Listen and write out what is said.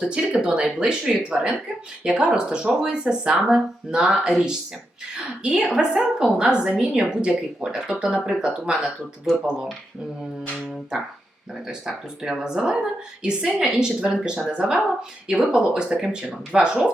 Тільки до найближчої тваринки, яка розташовується саме на річці. І веселка у нас замінює будь-який колір. Тобто, наприклад, у мене тут випало так, давайте ось так, тут стояла зелена і синя, інші тваринки ще не завела, і випало ось таким чином. Два жовтих.